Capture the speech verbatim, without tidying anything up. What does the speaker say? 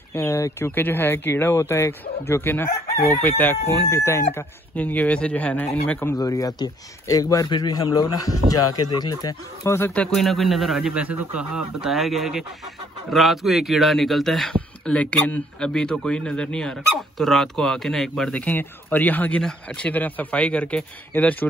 क्योंकि जो है कीड़ा होता है एक, जो कि ना वो पीता है, खून पीता है इनका, जिनकी वजह से जो है ना इनमें कमज़ोरी आती है। एक बार फिर भी हम लोग ना जाके देख लेते हैं, हो सकता है कोई ना कोई नज़र आ जाए। वैसे तो कहा बताया गया है कि रात को एक कीड़ा निकलता है, लेकिन अभी तो कोई नज़र नहीं आ रहा, तो रात को आके ना एक बार देखेंगे। और यहाँ की ना अच्छी तरह सफाई करके इधर।